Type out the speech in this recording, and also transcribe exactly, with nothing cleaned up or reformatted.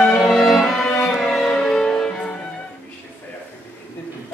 Akademische Feiertag beendet.